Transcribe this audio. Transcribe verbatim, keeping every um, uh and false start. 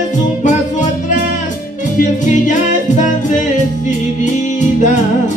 Un paso atrás, si es que ya estás decidida.